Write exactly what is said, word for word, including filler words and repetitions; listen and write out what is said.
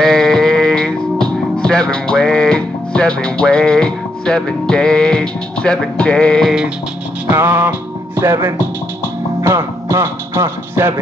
Days, seven ways, seven ways, seven days, seven days, uh, seven, huh, huh, huh, seven.